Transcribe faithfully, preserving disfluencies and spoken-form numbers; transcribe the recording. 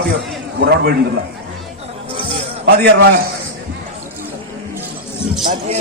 ஒரு ரவுண்ட் போயிட்டு வந்துடலாம். வாத்தியார் வாங்க.